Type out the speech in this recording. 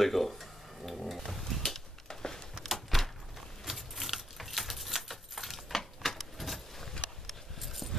Tego.